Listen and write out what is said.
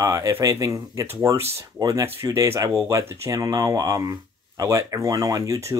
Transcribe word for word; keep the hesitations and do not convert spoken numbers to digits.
Uh, if anything gets worse over the next few days, I will let the channel know. Um, I'll let everyone know on YouTube.